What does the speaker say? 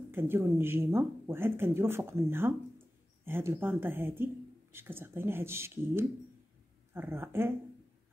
كنديروا النجيمه وعاد كنديروا فوق منها هاد الباندا هادي باش كتعطينا هاد الشكل الرائع.